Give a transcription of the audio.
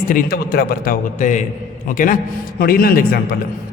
3 ಅಂತ ಉತ್ತರ ಬರ್ತಾ ಹೋಗುತ್ತೆ. ಓಕೆನಾ? ನೋಡಿ, ಇನ್ನೊಂದು ಎಕ್ಸಾಂಪಲ್.